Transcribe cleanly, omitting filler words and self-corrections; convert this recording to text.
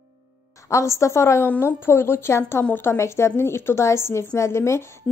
Ağstafa rayonunun Poylu kənd tam orta məktəbinin ibtidai sinif müəllimi.